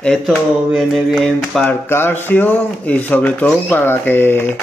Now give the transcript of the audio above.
Esto viene bien para el calcio y sobre todo para que